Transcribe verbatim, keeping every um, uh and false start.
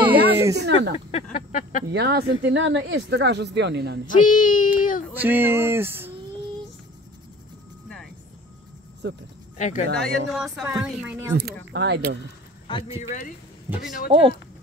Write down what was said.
Ja sam ti nana. Ja sam ti nana isto kao što si ti oni nana. Cheese. Cheese. Nice. Super. Eko. Daj jednu samo My nails. Aj, dobro. Admi, you ready? Let me know what Oh.